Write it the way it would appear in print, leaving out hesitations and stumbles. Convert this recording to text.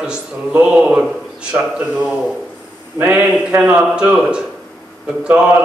Because the Lord shut the door. Man cannot do it, but God.